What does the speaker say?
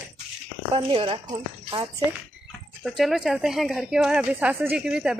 बंद नहीं हो रहा फोन हाथ से। तो चलो चलते हैं घर की ओर। अभी सासू जी की भी तबीयत।